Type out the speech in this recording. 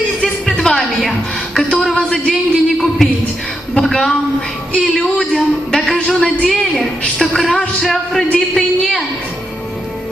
Здесь пред вами я, которого за деньги не купить. Богам и людям докажу на деле, что краше Афродиты нет.